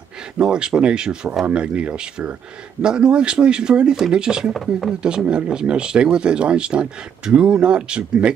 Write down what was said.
No explanation for our magnetosphere. No explanation for anything. They just, it doesn't matter, doesn't matter. Stay with it, Einstein. Do not make